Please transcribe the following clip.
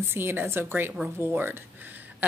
See it as a great reward.